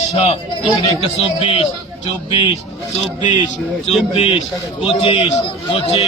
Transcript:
24, 24, 24, 24, 25, 25।